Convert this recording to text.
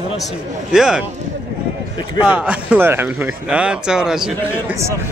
ياك؟ الله يرحم الوالدين. انت وراشد.